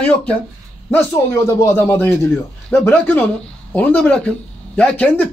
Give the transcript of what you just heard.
Yokken nasıl oluyor da bu adam aday ediliyor? Ve bırakın onu. Onu da bırakın. Ya kendi